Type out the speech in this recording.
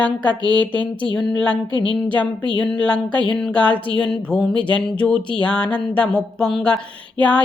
లంకకే తెంచియున్ లంకిణిన్ జంపియున్ లంకయున్ గాల్చియున్ భూమిజన్ జూచి ఆనందముప్పొంగ.